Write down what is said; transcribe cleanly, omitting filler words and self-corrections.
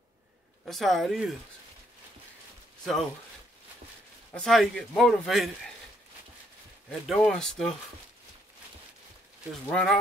That's how it is. So that's how you get motivated at doing stuff. Just run